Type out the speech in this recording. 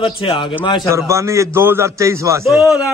बच्चे आ गए माशाअल्लाह। कुर्बानी 2023 वास्ते।